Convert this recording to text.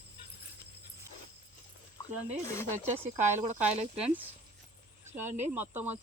చూడండి, దీనికి వచ్చేసి కాయలు కూడా కాయలేదు ఫ్రెండ్స్. చూడండి, మొత్తం.